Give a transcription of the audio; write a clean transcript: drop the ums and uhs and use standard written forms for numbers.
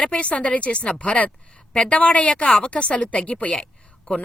తెరపై సందడి చేసిన భరత్ పెద్దవాడయ్యాక అవకాశాలు తగ్గిపోయాయి.